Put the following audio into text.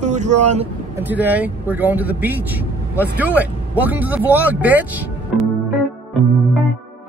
Food run, and today we're going to the beach. Let's do it. Welcome to the vlog, bitch.